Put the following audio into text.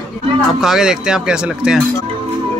अब खा के देखते हैं आप कैसे लगते हैं।